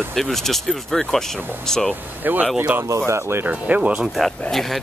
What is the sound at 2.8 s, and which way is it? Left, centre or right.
Speech, right.